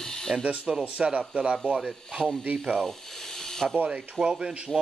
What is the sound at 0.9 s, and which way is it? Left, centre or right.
Speech, right.